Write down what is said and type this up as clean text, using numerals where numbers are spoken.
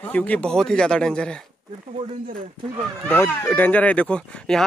क्योंकि बहुत ही ज़्यादा डेंजर है, बहुत डेंजर है। देखो यहाँ।